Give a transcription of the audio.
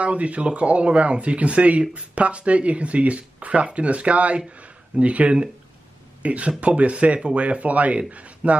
Allows you to look all around, so you can see past it, you can see your craft in the sky, and it's probably a safer way of flying. Now